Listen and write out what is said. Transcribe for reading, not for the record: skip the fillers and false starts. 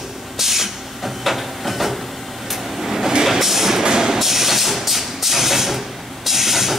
(no speech)